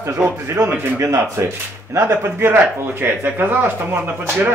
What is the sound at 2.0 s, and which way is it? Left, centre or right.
Speech, right.